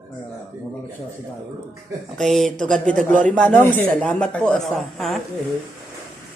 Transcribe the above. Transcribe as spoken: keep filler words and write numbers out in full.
Uh, bumalik siya sa Bago. Okay, to God be the glory, Manong. Salamat po sa, ha? Eh,